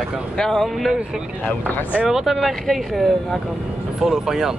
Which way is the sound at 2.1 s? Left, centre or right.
Centre.